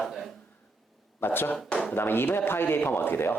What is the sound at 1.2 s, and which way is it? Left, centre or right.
Speech, left.